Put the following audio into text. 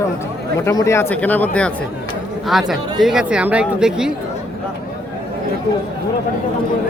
মোটামুটি আছে, কেনার মধ্যে আছে। আচ্ছা ঠিক আছে, আমরা একটু দেখি।